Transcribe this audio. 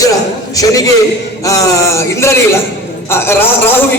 ಶನಿಗೆ ಇಂದ್ರನೀಲ, ರಾಹುವಿಗೆ.